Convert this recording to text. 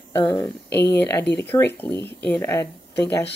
And I did it correctly, and I think I